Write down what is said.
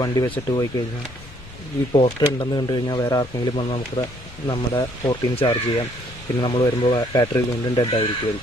വണ്ടി വെച്ചിട്ട് പോയി കഴിഞ്ഞാൽ ഈ പോർട്ട് ഉണ്ടെന്ന് കണ്ടു കഴിഞ്ഞാൽ വേറെ ആർക്കെങ്കിലും വന്ന് നമുക്ക് നമ്മുടെ പോർട്ടിൽ നിന്ന് ചാർജ് ചെയ്യാം. പിന്നെ നമ്മൾ വരുമ്പോൾ ബാറ്ററി വീണ്ടും ഡെഡ് ആയിരിക്കുമായിരിക്കും.